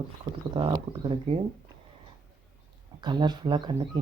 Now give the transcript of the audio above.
கொத்து கொத்தாக பூத்து கிடக்கு. கலர்ஃபுல்லாக கண்ணுக்கு.